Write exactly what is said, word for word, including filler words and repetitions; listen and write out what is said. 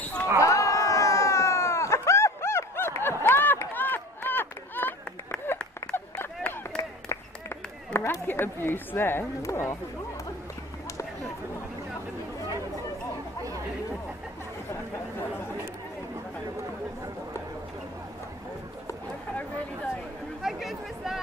Ah! Racket abuse there. Oh. I really don't. How good was that?